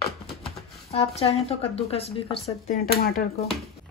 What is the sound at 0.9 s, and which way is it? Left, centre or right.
Speech, centre.